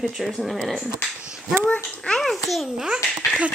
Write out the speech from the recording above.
Pictures in a minute. I want to see that.